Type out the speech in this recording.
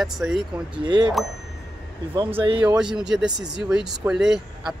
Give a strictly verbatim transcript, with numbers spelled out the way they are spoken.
Aí com o Diego. E vamos aí hoje, um dia decisivo aí de escolher a